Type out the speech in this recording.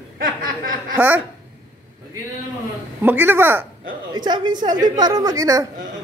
Ha? Mag-ina naman. Mag-ina ba? Oo. Eh sabi ni Saldi para mag-ina.